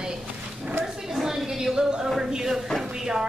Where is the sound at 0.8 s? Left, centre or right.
Centre.